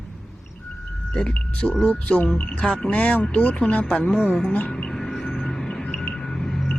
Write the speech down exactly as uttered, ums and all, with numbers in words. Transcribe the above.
แต่สุรูปทรงคักแน่ของตูดพุ่นนะปั่นหมูพุ่นนะ